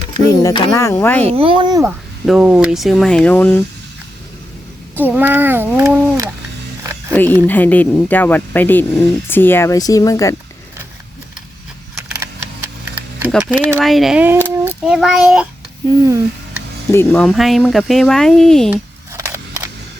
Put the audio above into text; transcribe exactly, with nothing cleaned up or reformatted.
ลิ้นแล้วก็ล้างไว้ นุ่นบ่ โดยซื้อมาให้นน จีมาให้นุ่นบ่ เอ้ยอินให้เด่นเจ้าบัดไปเด่นเสียไปสิมันก็ มันก็เพ่ไว้แล้ว ไปไปเลย อืม ดินหมอมให้มันก็เพ่ไว้